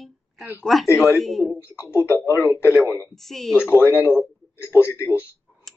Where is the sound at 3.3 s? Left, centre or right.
Centre.